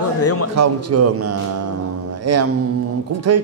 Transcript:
Thế không ạ? Không, trường là em cũng thích.